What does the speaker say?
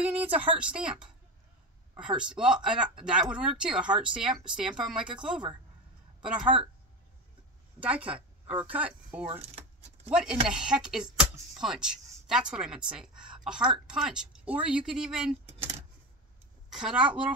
You need is a heart stamp. A heart, well, and that would work too. A heart stamp, stamp them like a clover. But a heart die cut or cut or what in the heck is punch? That's what I meant to say. A heart punch. Or you could even cut out little